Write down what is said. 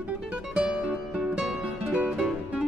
(no speech)